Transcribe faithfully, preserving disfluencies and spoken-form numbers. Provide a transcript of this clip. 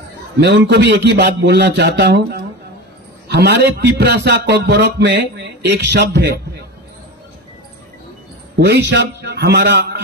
मैं उनको भी एक ही बात बोलना चाहता हूं। हमारे तिपरासा कोकबोरोक में एक शब्द है, वही शब्द हमारा।